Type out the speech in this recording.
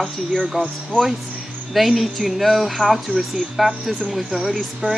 To hear God's voice. They need to know how to receive baptism with the Holy Spirit.